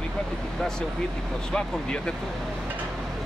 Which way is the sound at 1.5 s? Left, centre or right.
Centre.